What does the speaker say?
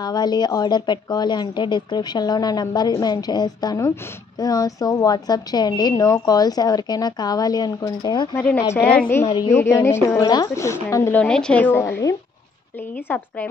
కావాలి, ఆర్డర్ పెట్టుకోవాలి అంటే డిస్క్రిప్షన్లో నా నెంబర్ మెన్షన్ చేస్తాను. సో వాట్సాప్ చేయండి, నో కాల్స్. ఎవరికైనా కావాలి అనుకుంటే మరి నచ్చాయండి మరియు వీడియోని చివరి కూడా వరకు చూసినందుకు అందులోనే చేసేయాలి. Please subscribe.